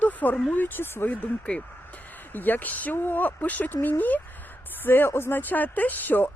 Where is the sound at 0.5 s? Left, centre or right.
Left.